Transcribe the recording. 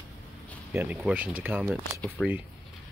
Got any questions or comments, feel free.